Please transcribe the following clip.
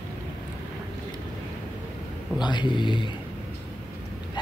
Wallaahi.